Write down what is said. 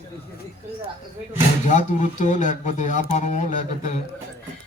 జాతి వృత్తో లేకపోతే వ్యాపారమో లేకపోతే.